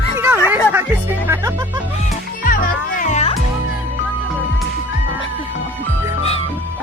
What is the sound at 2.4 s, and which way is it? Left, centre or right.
Music, left.